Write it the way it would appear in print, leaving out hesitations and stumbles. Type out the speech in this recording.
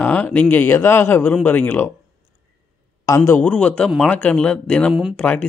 நீங்கள் எதாக விரும்புகிறீங்களோ அந்த உருவத்தை மனக்கண்ணில் தினமும் ப்ராக்டிஸ்.